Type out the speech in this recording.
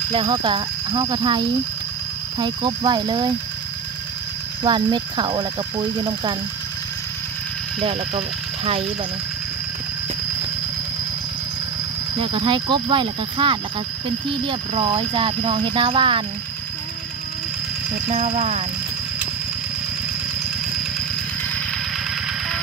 แล้วเฮาก็ไถกบไว้เลย หว่านเม็ดข้าวแล้วก็ปุ๋ยอยู่นำกัน แล้วก็ไถบัดนี้ แล้วก็ไถกบไว้ แล้วก็คาด แล้วก็เป็นที่เรียบร้อยจ้าพี่น้อง เฮ็ดนาหว่าน เฮ็ดนาหว่าน